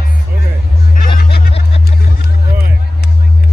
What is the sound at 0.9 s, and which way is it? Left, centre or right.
Hubbub, left.